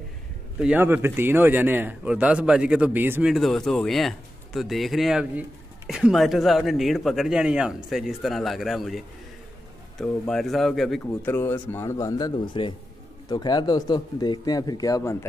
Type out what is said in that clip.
तो यहाँ पे फिर 3 हो जाने हैं और 10 बज के तो 20 मिनट दोस्तों हो गए हैं। तो देख रहे हैं आप जी, मास्टर साहब ने नीड पकड़ जानी है उनसे जिस तरह लग रहा है मुझे। तो मास्टर साहब के अभी कबूतर वो सामान बंद है दूसरे। तो खैर दोस्तों, देखते हैं फिर क्या बनता है।